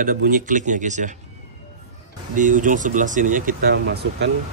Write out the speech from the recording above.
Ada bunyi kliknya guys ya. Di ujung sebelah sininya kita masukkan.